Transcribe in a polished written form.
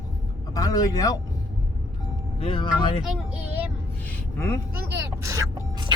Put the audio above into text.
ป๊าเลยอีกแล้ว นี่เอาไงดิ เอ็งเอ็ม หืม เอ็งเอ็ม